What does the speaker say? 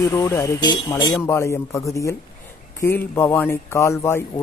ஈரோடு அருகே மலையம்பாளையம் பகுதியில் கீழ்பவானி கால்வாய்.